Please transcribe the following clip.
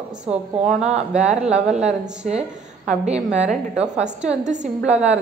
So போனால் வேறு லெவலில் இருந்துச்சு. அப்படியே மிரண்டுட்டோம். ஃபஸ்ட்டு வந்து சிம்பிளாக தான்.